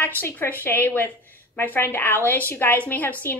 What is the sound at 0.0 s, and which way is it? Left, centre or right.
A woman's voice, left.